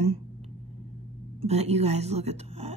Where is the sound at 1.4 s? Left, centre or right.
Centre.